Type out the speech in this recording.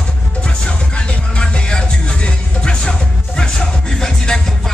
Pressure. Carnival Monday and Tuesday. Pressure, pressure. We fetting like.